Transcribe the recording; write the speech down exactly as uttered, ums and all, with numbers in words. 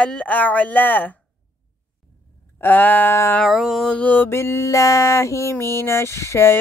الأعلى. أعوذ بالله من الشيطان.